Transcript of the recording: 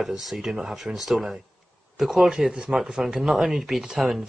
So you do not have to install any. The quality of this microphone can not only be determined